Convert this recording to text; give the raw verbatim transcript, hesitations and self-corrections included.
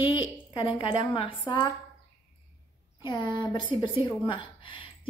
Kadang-kadang masak, ya, bersih-bersih rumah.